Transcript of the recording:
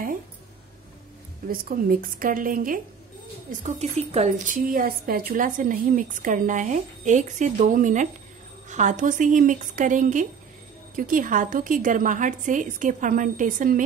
अब इसको मिक्स कर लेंगे। इसको किसी कलछी या स्पैचुला से नहीं मिक्स करना है। 1 से 2 मिनट हाथों से ही मिक्स करेंगे, क्योंकि हाथों की गर्माहट से इसके फर्मेंटेशन में।